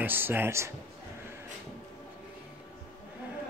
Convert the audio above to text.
Set.